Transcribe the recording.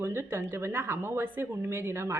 ಒಂದು ತಂತ್ರವನ್ನು ಅಮಾವಾಸ್ಯೆ ಹುಣ್ಣಿಮೆ ದಿನ.